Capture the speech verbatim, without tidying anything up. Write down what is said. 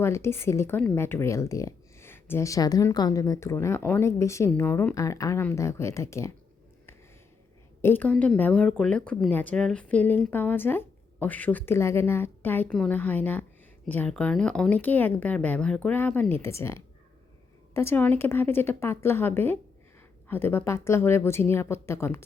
Quality silicon material দিয়ে, যা সাধারণ কন্ডোমের তুলনায় অনেক বেশি নরম আর আরামদায়ক হয়ে থাকে। এই কন্ডম ব্যবহার করলে খুব ন্যাচারাল ফিলিং পাওয়া যায়, অস্বস্তি লাগে না, টাইট মনে হয় না, যার কারণে অনেকেই একবার ব্যবহার করে আবার নিতে চায়। তাছাড়া অনেকে ভাবে যেটা পাতলা হবে, হয়তো বা পাতলা হলে বুঝি নিরাপত্তা কম।